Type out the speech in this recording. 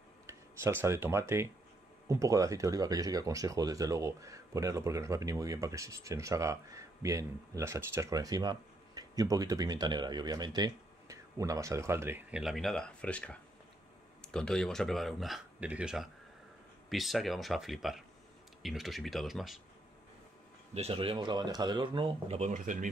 Salsa de tomate, un poco de aceite de oliva, que yo sí que aconsejo desde luego ponerlo porque nos va a venir muy bien para que se nos haga bien las salchichas por encima, y un poquito de pimienta negra y obviamente una masa de hojaldre enlaminada, fresca. Con todo ello vamos a preparar una deliciosa pizza que vamos a flipar, y nuestros invitados más. Desenrollamos la bandeja del horno, la podemos hacer en el